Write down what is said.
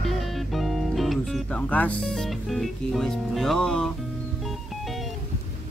Tuh, sitok engkas iki wis, bro yo.